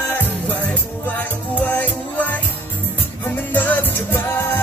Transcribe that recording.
Why, I'm in love with your body.